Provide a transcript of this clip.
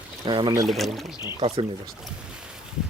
হ্যাঁ, আনামেলে ধরেন তো। কাছে নিয়ে যাস।